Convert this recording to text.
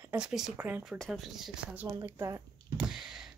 SPC Cranford 1056 has one like that.